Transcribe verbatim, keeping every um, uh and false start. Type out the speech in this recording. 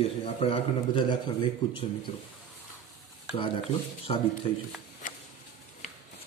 છે. આપણે આગળના બધા દાખલા લખ્યું જ છે મિત્રો. તો આ દાખલો સાબિત થઈ છે.